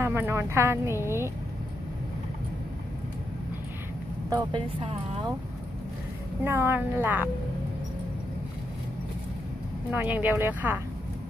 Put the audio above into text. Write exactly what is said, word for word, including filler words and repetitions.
มานอนท่านี้ โตเป็นสาว นอนหลับ นอนอย่างเดียวเลยค่ะ